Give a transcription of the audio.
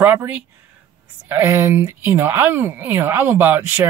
Property. And, you know, I'm about sharing.